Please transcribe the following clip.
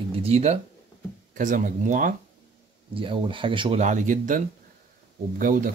الجديدة كذا مجموعة. دي أول حاجة، شغل عالي جدا وبجودة.